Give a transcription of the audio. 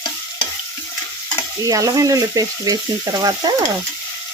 ఈ అల్లం వెల్లుల్లి పేస్ట్ వేసిన తర్వాత.